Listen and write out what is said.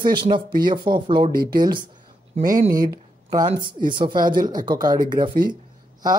Of PFO flow details may need transesophageal echocardiography.